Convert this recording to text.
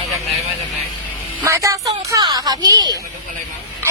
มาจากไหนมาจากไหน มาจากสงขลาค่ะพี่ มาทุกอะไรมา